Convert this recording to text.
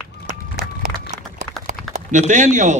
Nathaniel